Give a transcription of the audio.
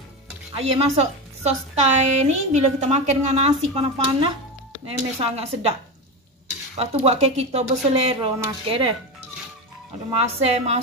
Aye masok sos Thai ni bilo kito make denge nasi panah-panah, meme sangat sedak. Lepah tu buat ke kito berselero make deh. Ado mase.